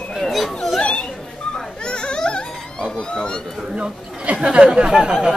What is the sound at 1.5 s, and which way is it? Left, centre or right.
Baby cry, centre.